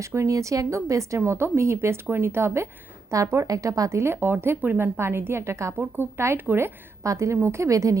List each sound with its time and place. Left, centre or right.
0.0 s speech: right
7.0 s speech: right